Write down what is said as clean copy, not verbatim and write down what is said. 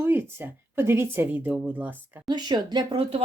Подивіться відео, будь ласка. Ну що, для приготування.